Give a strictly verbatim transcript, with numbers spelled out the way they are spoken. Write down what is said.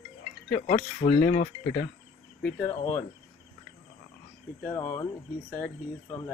Yeah, what's full name of Peter? Peter On. Peter On, he said he is from.